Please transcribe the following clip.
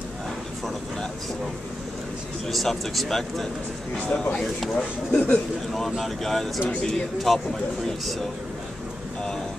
In front of the net. So you just have to expect it. You know, I'm not a guy that's going to be top of my crease, so.